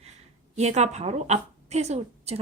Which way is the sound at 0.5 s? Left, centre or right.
Right.